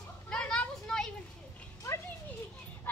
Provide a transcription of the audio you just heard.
No, that was not even two. What do you mean?